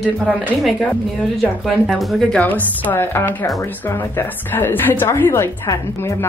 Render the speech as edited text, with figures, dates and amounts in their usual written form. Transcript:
Didn't put on any makeup, neither did Jacqueline. I look like a ghost, but I don't care. We're just going like this because it's already like 10 and we have not